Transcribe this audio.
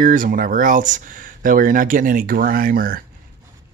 And whatever else. That way you're not getting any grime or